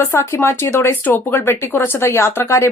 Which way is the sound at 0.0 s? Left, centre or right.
Left.